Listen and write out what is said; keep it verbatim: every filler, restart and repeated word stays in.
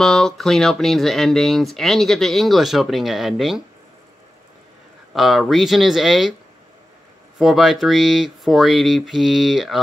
Clean openings and endings, and you get the English opening and ending. Uh, region is A, four by three, four eighty p.